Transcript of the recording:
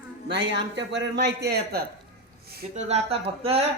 नाही, आमच्यापर्यंत माहिती आहे येतात, तिथं जाता फक्त.